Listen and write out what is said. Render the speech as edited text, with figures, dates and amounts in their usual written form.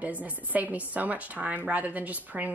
Business. It saved me so much time rather than just printing